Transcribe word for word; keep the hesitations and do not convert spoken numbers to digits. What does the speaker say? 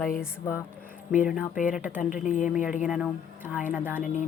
యేసువా, మీరు నా పేరట తండ్రిని ఏమి అడిగినను ఆయన దానిని.